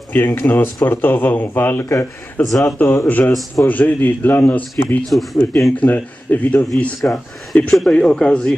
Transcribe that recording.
Piękną sportową walkę, za to, że stworzyli dla nas kibiców piękne widowiska. I przy tej okazji